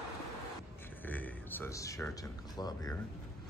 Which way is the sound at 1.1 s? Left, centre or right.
Centre.